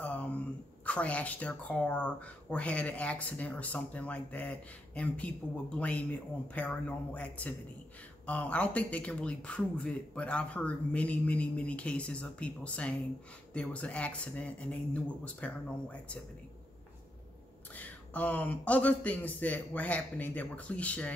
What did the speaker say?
crashed their car or had an accident or something like that, and people would blame it on paranormal activity. I don't think they can really prove it, but I've heard many, many, many cases of people saying there was an accident and they knew it was paranormal activity. Other things that were happening that were cliche.